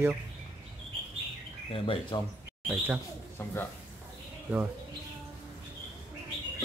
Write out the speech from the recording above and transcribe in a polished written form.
Nhiêu? 700. 700. Xong gạo. Rồi.